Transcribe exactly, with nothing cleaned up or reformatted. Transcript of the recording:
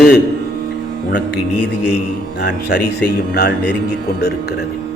உனக்கு நீதியை நான் சரி செய்யும் நாள் நெருங்கிக் கொண்டிருக்கிறது.